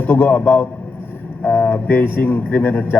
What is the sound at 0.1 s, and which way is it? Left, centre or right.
A man's voice, left.